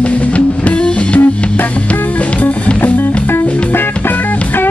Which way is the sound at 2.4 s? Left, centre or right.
Left.